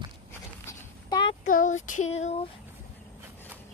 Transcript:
That goes to.